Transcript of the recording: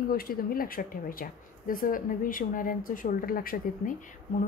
गोष्टी तुम्ही लक्षात ठेवायच्या. जसं नवीन शिवणाऱ्यांचं शोल्डर लक्षात येत नाही म्हणून.